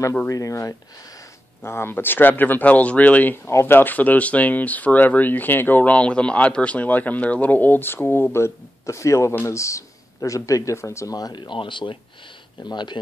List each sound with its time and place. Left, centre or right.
0.3 s speech: left
1.6 s speech: left
3.4 s speech: left
11.1 s speech: left
12.5 s speech: left